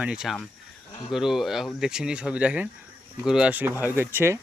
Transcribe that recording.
হয়নি চাম। গরু দেখছেনই সবই দেখেন, গরু আসলে ভয় করছে।